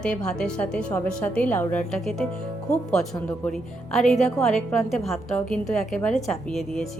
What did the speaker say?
ভাতের সাথে সবের সাথেই লাউ ডালটা খেতে খুব পছন্দ করি। আর এই দেখো আরেক প্রান্তে ভাতটাও কিন্তু একেবারে চাপিয়ে দিয়েছি।